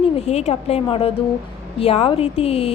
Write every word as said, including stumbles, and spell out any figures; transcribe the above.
ನೀವು ಹೇಗೆ ಅಪ್ಲೈ ಮಾಡೋದು, ಯಾವ ರೀತಿ.